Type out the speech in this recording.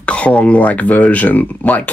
Kong-like version, like